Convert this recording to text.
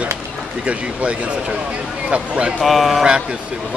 Because you play against such a tough front practice, it was.